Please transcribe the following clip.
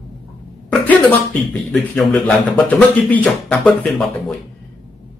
ប្រធានបទទី2 ដូចខ្ញុំលើកឡើងតាមពិតចំណុចទី2ចុះ តាមពិតប្រធានបទតែមួយ។